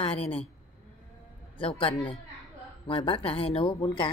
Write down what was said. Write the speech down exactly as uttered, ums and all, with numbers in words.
Đây này, rau cần này, ngoài Bắc là hay nấu bún cá.